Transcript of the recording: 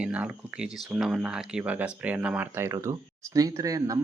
4 kg ಸುಣ್ಣವನ್ನು ಹಾಕಿ ಇವಾಗ ಸ್ಪ್ರೇಯನ್ನು ಮಾಡ್ತಾ ಇರೋದು. ಸ್ನೇಹಿತರೆ, ನಮ್ಮ.